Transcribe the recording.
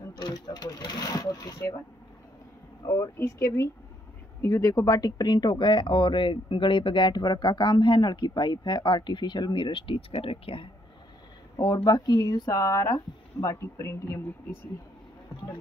39 तक हो जाएगा, 47। और इसके भी यू देखो बाटिक प्रिंट हो गए और गले पे गैट वर्क का काम है, नल की पाइप है, artificial mirror stitch कर रखा है। और बाकी ये सारा बाटिक प्रिंट ये बूटी सी।